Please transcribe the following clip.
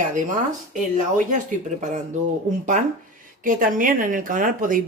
Además, en la olla estoy preparando un pan que también en el canal podéis